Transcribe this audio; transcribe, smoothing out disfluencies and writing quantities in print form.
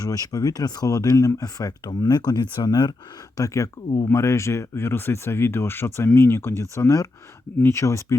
Повітря з холодильним ефектом, не кондиціонер, так як у мережі віруситься відео, що це міні-кондиціонер, нічого спільного.